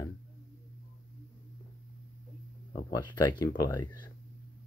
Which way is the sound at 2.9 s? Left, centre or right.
Centre.